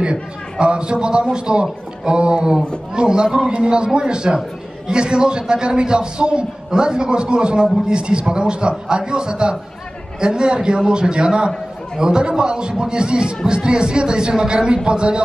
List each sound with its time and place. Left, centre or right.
0.0 s a man's voice: right